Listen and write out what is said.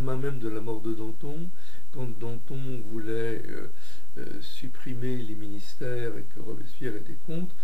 Même de la mort de Danton, quand Danton voulait supprimer les ministères et que Robespierre était contre,